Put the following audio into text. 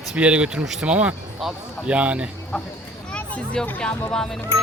Bir yere götürmüştüm ama yani. Siz yokken babam beni buraya